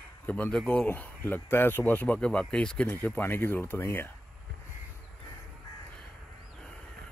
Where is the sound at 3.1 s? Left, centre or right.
Left.